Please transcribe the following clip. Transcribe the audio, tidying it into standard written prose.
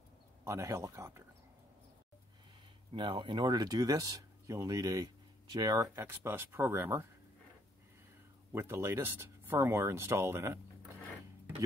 On a helicopter. Now, in order to do this, you'll need a JR XBus programmer with the latest firmware installed in it.